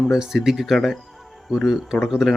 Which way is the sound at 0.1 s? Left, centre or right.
Centre.